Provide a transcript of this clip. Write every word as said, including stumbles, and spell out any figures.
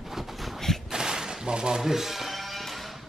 What about this?